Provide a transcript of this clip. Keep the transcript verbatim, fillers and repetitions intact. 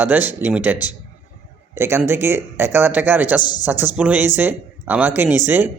Bangladesh limited. এখান থেকে এক হাজার টাকা রিচার্জ সাকসেসফুল হয়েছে। আমাকে নিচে।